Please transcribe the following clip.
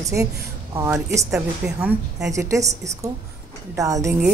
से, और इस तवे पे हम as it is इसको डाल देंगे।